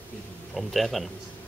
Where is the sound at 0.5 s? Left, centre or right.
Centre.